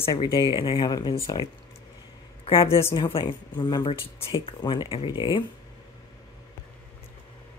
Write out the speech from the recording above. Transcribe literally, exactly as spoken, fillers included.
Every day, and I haven't been, so I grabbed this and hopefully I can remember to take one every day.